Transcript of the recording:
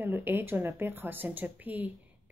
Lug ev rua ntawm peb qhov centerpiece.